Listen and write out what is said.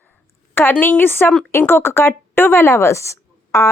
కనీసం ఇంకొక 12 అవర్స్.